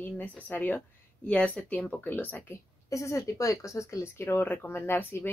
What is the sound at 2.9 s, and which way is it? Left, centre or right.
Speech, left.